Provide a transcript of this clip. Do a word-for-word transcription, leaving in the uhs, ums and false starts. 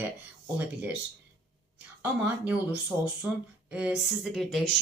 Olabilir. Ama ne olursa olsun e, sizde bir değişiklik.